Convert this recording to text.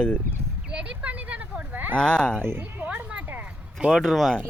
Edit பண்ணி தானே போடுவேன். ஆ. நீ போட மாட்ட. போட்டுருவேன்.